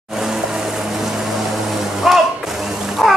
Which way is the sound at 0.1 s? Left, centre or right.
Centre.